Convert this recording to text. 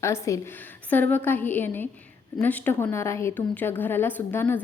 असेल, सर्व काही येणे नष्ट होणार आहे. तुमच्या घराला सुद्धा नजर.